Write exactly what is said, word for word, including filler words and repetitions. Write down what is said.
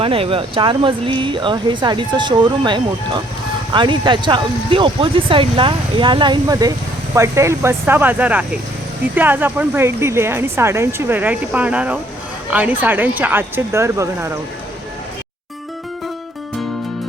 नाही, चार मजली अ, हे साडीचं शोरूम आहे मोठं आणि त्याच्या अगदी ऑपोजिट साईडला या लाईनमध्ये पटेल बस्ता बाजार आहे. तिथे आज आपण भेट दिली आहे आणि साड्यांची व्हेरायटी पाहणार आहोत आणि साड्यांचे आजचे दर बघणार आहोत.